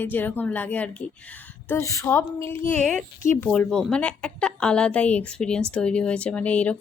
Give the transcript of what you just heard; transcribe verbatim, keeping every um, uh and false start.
যেরকম লাগে আর কি। তো সব মিলিয়ে কি বলবো, মানে একটা আলাদাই এক্সপিরিয়েন্স তৈরি হয়েছে, মানে এরকম।